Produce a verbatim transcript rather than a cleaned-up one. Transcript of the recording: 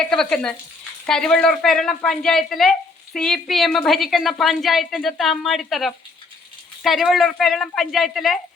വെക്കുന്നത്. കരിവള്ളൂർ പെരളം പഞ്ചായത്തിലെ C P M ഭരിക്കുന്ന പഞ്ചായത്തിന്റെ തമ്മാടിത്തരം. കരിവള്ളൂർ പെരളം പഞ്ചായത്തിലെ.